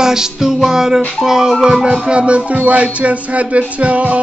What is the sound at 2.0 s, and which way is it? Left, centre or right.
Music, right.